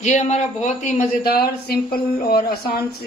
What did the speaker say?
ये हमारा बहुत ही मज़ेदार, सिंपल और आसान।